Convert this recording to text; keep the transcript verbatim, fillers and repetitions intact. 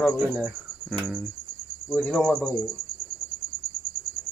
เราอื่นนะ อืม มือที่ลงมาเบิ่งอีก